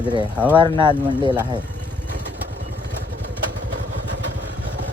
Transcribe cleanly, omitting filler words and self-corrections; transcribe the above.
રે હવારના જ મંડેલા હે.